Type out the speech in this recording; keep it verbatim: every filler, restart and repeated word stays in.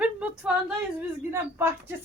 Mutfağındayız biz yine, bahçesi.